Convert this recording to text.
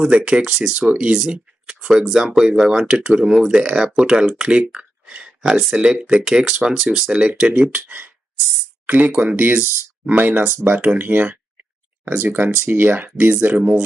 The KEX is so easy. For example, if I wanted to remove the airport, I'll select the KEX. Once you've selected it, click on this minus button here. As you can see here, this remove.